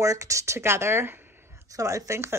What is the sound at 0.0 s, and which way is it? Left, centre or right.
Speech, right.